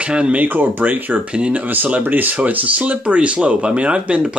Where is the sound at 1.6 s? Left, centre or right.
Right.